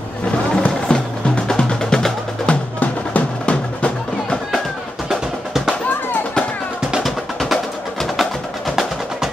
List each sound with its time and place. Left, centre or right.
0.6 s music: centre
2.4 s music: left
5.1 s music: centre
7.0 s music: centre